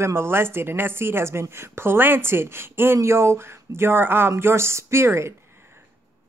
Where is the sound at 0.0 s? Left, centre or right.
Right.